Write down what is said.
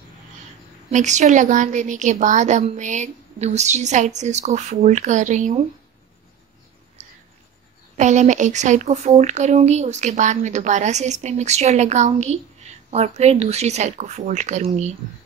Mixture लगा देने के बाद अब मैं दूसरी साइड से इसको फोल्ड कर रही हूँ। पहले मैं एक साइड को फोल्ड करूँगी, उसके बाद मैं दोबारा से इस पर मिक्सचर लगाऊंगी और फिर दूसरी साइड को फोल्ड करूँगी।